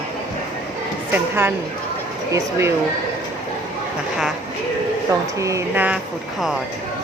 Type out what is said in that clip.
เซ็นทรัล อีสต์วิลล์ นะคะ ตรงที่หน้า food court.